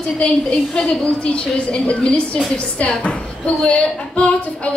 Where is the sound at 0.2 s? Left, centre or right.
Left.